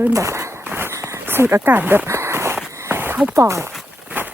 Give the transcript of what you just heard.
แบบ สูดอากาศแบบ เข้าปอด